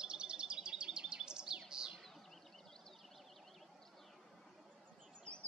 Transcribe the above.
(no speech)